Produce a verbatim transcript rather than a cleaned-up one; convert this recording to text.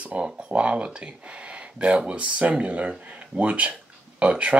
Or quality that was similar, which attracted.